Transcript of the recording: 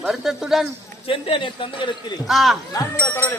வருத்தத்துடன் சென்றேன் என் தந்தையிடத்திலே. நான் கடவுளை.